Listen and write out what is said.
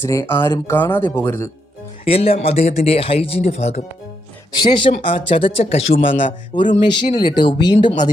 ആരും കാണാതെ പോകരുത്. എല്ലാം അദ്ദേഹത്തിന്റെ ഹൈജീന്റെ ഭാഗം. ശേഷം ആ ചതച്ച കശുമാങ്ങ ഒരു മെഷീനിലിട്ട് വീണ്ടും അതിനെ.